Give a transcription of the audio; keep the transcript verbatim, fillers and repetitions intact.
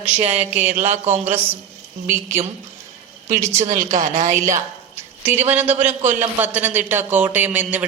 കക്ഷിയായ കേരള കോൺഗ്രസ് ബിക്കും പിടിച്ചു നിൽക്കാനായില്ല. തിരുവനന്തപുരം, കൊല്ലം, പത്തനംതിട്ട, കോട്ടയം എന്നിവിട.